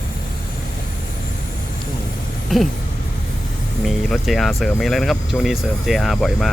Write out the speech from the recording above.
มีรถ JR เสริมมาแล้วนะครับ ช่วงนี้เสริม JR บ่อยมาก